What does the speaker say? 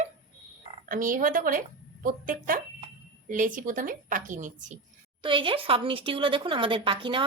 আমি এইভাবে করে প্রত্যেকটা লেচি প্রথমে পাকিয়ে নিচ্ছি। তো এই যে সব মিষ্টিগুলো দেখুন আমাদের পাকিয়ে নেওয়া।